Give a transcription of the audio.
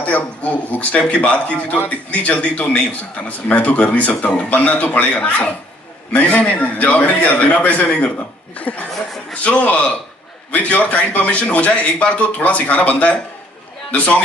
अब वो hook step की बात की थी तो इतनी जल्दी तो नहीं हो सकता ना सर। मैं तो कर नहीं सकता हूँ। बनना तो पड़ेगा ना सर। नहीं नहीं नहीं नहीं, जवाब मिल गया सर। बिना पैसे नहीं करता। So with your kind permission हो जाए एक बार तो थोड़ा सिखाना बनता है। The song.